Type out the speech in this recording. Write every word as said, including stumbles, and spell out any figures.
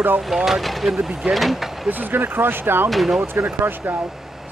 Out log in the beginning. This is gonna crush down. We know it's gonna crush down.